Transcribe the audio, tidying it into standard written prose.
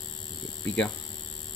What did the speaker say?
Get bigger.